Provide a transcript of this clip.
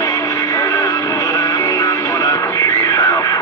But I'm not what I. She's